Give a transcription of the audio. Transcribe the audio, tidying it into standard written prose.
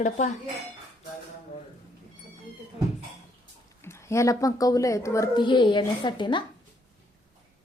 इकडं पहा, ह्याला पण कौल आहेत वरती हे येण्यासाठी ना.